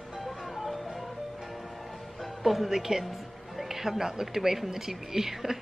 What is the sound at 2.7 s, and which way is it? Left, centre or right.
Speech, centre.